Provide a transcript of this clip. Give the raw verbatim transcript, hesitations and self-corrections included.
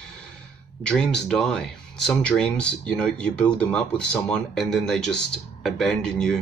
Dreams die. Some dreams, you know, you build them up with someone and then they just abandon you.